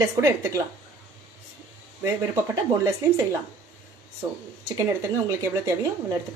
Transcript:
கூட எடுத்துக்கலாம், விருப்பப்பட்ட போன்லெஸ்லேயும் செய்யலாம். ஸோ சிக்கன் எடுத்துங்க, உங்களுக்கு எவ்வளோ தேவையோ அவ்வளோ எடுத்துக்கோங்க.